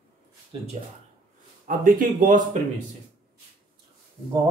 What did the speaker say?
तो जा। अब देखिए गॉस प्रमेय से,